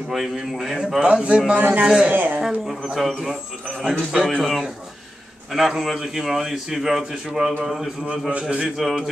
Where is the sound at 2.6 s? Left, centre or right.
Centre.